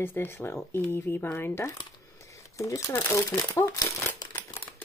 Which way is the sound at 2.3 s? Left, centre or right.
Left.